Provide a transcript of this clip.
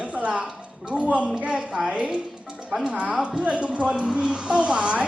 ยสละร่วมแก้ไข ปัญหาเพื่อชุมชนมีเป้าหมาย